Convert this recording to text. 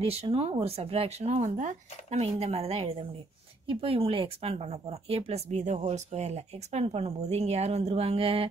அடிஷனும் ஒரு சப்ட்ராக்ஷனும் வந்தால் நம்ம இந்த மாதிரி தான் எழுத முடியும். இப்போ இவங்களை எக்ஸ்பேண்ட் பண்ண போகிறோம். A plus B the whole ஸ்கொயரில் expand பண்ணும்போது இங்கே யார் வந்துருவாங்க?